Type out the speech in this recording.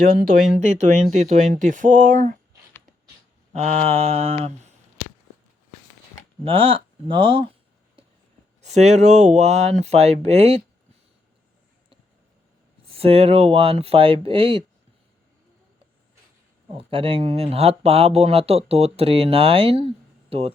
June 20, 2024. Na, no? 0158 0158. O kaning hot pahabol na to, 239.